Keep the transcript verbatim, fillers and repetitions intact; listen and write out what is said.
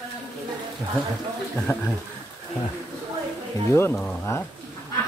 Ayun, oh, ha?